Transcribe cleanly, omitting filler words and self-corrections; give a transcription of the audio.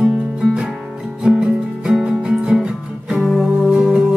(no speech)